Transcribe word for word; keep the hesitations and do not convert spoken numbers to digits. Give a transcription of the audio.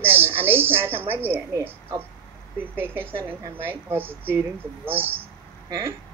ហ្នឹងអានេះប្រែថាម៉េចនេះនេះ ossification ហ្នឹងថាម៉េច? Ossify នឹងចម្លាក់។ ហ៎?